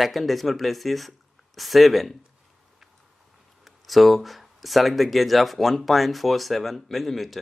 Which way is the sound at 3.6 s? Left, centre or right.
Centre.